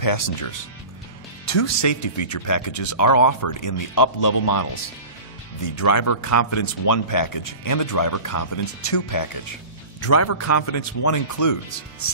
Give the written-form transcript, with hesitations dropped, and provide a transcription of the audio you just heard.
Passengers. Two safety feature packages are offered in the up-level models, the Driver Confidence 1 package and the Driver Confidence 2 package. Driver Confidence 1 includes